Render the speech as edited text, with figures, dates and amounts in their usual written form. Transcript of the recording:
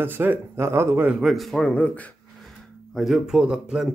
That's it. That other way works fine. Look, I do put a plenty.